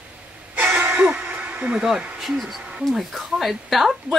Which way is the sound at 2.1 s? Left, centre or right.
Centre.